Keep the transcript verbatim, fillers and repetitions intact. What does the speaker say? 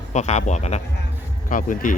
พ่อค้าบอกกันนะ เข้าพื้นที่